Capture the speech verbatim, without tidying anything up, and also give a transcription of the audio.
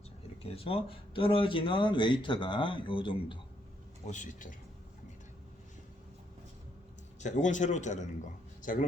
자, 이렇게 해서 떨어지는 웨이트가 요 정도 올 수 있도록 합니다. 자, 요건 세로 자르는 거. 자, 그럼.